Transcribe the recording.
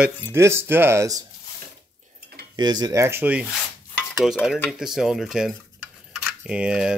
What this does is it actually goes underneath the cylinder tin and